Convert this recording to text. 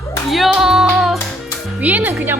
이야. 위에는 그냥.